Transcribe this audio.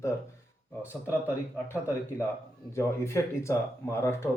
तर 17 तारीख, 18 तारखेला जेव्हा इफेक्ट हिचा महाराष्ट्रावर.